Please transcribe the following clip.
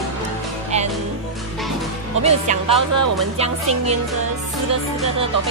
And 我没有想到是我们这样幸运，是四个四个是都被。